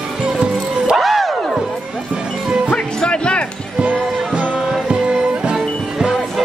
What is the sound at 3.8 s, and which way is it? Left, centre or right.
Music, right.